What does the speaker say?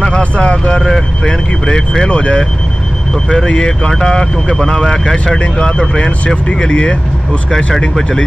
खास्ता अगर ट्रेन की ब्रेक फेल हो जाए तो फिर ये कांटा क्योंकि बना हुआ है कैच साइडिंग का, तो ट्रेन सेफ्टी के लिए उस कैच साइडिंग पे चली।